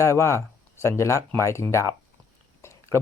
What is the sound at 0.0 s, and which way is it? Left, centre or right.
Speech, left.